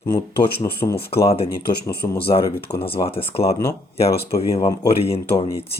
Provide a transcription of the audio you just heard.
Тому точну суму вкладень і точну суму заробітку назвати складно. Я розповім вам орієнтовні ціни.